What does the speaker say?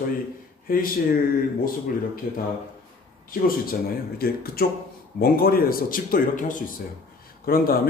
저희 회의실 모습을 이렇게 다 찍을 수 있잖아요. 이게 그쪽 먼 거리에서 집도 이렇게 할 수 있어요. 그런 다음에.